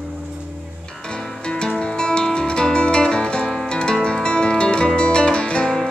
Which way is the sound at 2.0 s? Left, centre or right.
Left.